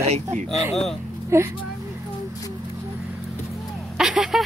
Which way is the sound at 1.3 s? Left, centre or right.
Right.